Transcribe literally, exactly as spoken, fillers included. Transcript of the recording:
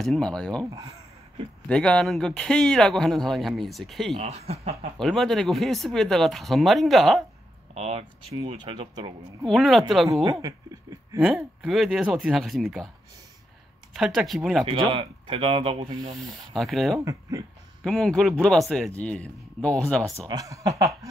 하진 말아요. 내가 아는 그 K라고 하는 사람이 한 명 있어요. K. 아. 얼마 전에 그 페이스북에다가 다섯 마리인가? 아, 그 친구 잘 잡더라고요. 올려놨더라고. 예? 그거에 대해서 어떻게 생각하십니까? 살짝 기분이 나쁘죠? 제가 대단하다고 생각합니다. 아, 그래요? 그러면 그걸 물어봤어야지. 너 어디서 잡았어?